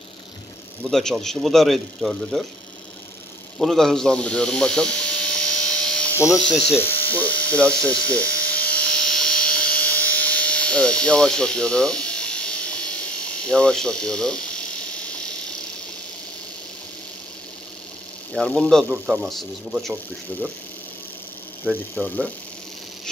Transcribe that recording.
Bu da çalıştı. Bu da redüktörlüdür. Bunu da hızlandırıyorum. Bakın. Bunun sesi. Bu biraz sesli. Evet, yavaşlatıyorum. Yavaşlatıyorum. Yani bunu da durtamazsınız. Bu da çok güçlüdür. Redüktörlü.